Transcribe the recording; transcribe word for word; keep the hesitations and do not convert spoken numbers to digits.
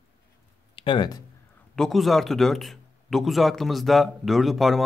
Evet. dokuz artı dört. dokuzu aklımızda, dördü parmağımızda.